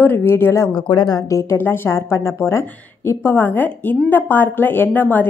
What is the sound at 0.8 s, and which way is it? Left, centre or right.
Speech, left.